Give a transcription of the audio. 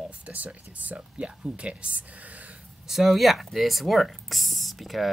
the circuit. So yeah, who cares? So yeah, this works because.